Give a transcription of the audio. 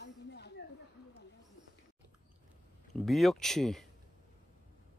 미역취.